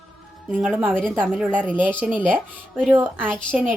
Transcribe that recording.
നിങ്ങളും അവരും തമ്മിലുള്ള റിലേഷനിൽ ഒരു ആക്ഷൻ.